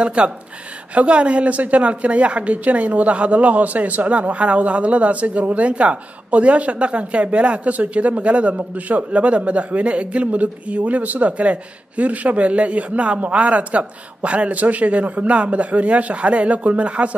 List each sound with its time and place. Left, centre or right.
0.0 s a woman's voice: right